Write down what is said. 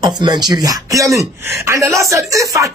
Of Nigeria. Hear me. And the Lord said, if I